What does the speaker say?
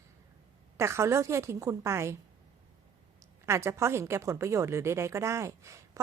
แต่เขาเลือกที่จะทิ้งคุณไป อาจจะเพราะเห็นแก่ผลประโยชน์หรือใดๆก็ได้ เพราะ